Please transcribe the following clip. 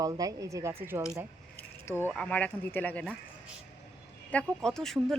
জল দেয়, এই যে গাছে জল দেয়, তো আমার এখন দিতে লাগে না। দেখো কত সুন্দর।